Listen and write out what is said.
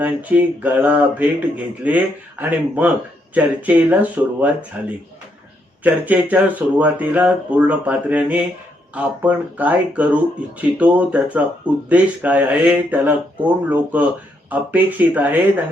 गळाभेट घेतली आणि मग चर्चेला सुरुवात झाली. चर्चेच्या सुरुवातीला पूर्णपात्र्यांनी आपण काय करू इच्छितो, त्याचा उद्देश काय आहे, त्याला कोण लोक अपेक्षित आहेत आणि